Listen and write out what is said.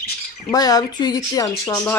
Bayağı bir tüy gitti yani şu anda.